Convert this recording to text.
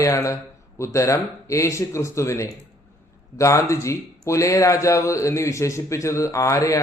ഉത്തരം യേശു ക്രിസ്തുവിനെ. ഗാന്ധിജി പുലയരാജാവ് എന്ന് വിശേഷിപ്പിച്ചത് ആരെയാണ്?